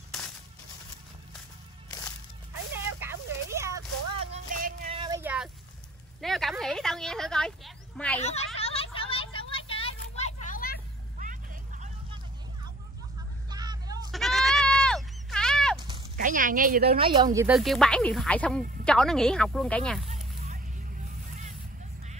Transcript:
Hãy nêu cảm nghĩ của Ngân Đen bây giờ. Nêu cảm nghĩ tao nghe thử coi. Mày. Sợ quá, sợ quá, sợ quá trời, quá sợ quá. No, không. Cả nhà nghe dì Tư nói vô, dì Tư kêu bán điện thoại xong cho nó nghỉ học luôn cả nhà.